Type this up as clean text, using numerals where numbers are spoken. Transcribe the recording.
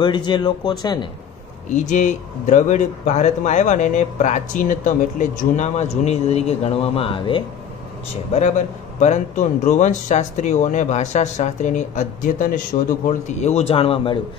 જે લોકો છે ને, એ જે દ્રવિડ ભારતમાં આવ્યા ને એને પ્રાચીનતમ એટલે જૂનામાં જૂની તરીકે ગણવામાં આવે છે, બરાબર. પરંતુ નૃવંશશાસ્ત્રીઓને ભાષાશાસ્ત્રીની અદ્યતન શોધખોળથી એવું જાણવા મળ્યું.